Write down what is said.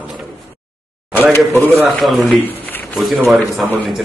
అలాగే పొరుగు రాష్ట్రాల నుండి వచ్చిన వారికి సంబంధించిన.